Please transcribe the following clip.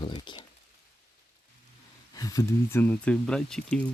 Великі. Подивіться на цих братчиків.